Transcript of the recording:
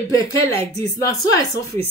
Beke like this. Na so I suffer.